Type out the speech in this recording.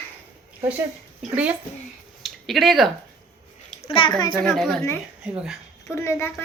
कसे? इकडे ये, इकडे ये ग. दाखवायचं का पूर्ण? घड्या घालते. हे बघा. पूर्ण दाखवा.